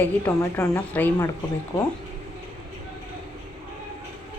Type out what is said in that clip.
Tomato ಹಣ್ಣನ್ನ fry ಮಾಡ್ಕೋಬೇಕು.